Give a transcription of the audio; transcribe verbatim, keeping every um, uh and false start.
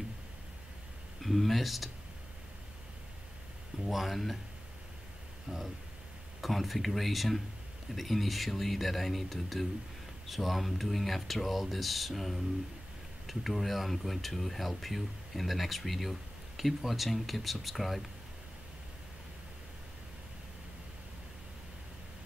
Missed one uh, configuration initially that I need to do, so I'm doing after all this um, tutorial. I'm going to help you in the next video. Keep watching, keep subscribe.